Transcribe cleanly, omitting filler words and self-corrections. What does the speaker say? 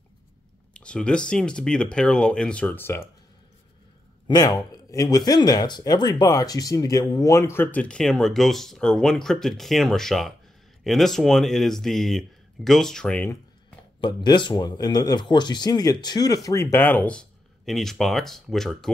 So this seems to be the parallel insert set. Now, within that, every box you seem to get one cryptid camera ghost or one cryptid camera shot. In this one, it is the Ghost Train. But this one, and of course, you seem to get 2 to 3 battles in each box, which are